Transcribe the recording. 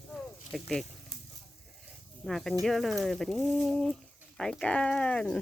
เด็กๆ มากันเยอะเลยวันนี้ ไปกัน